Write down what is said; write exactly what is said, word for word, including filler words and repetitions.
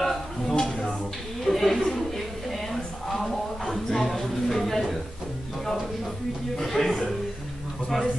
E eins und F eins auch weil ich glaube, schon viel hier. Was meinst du?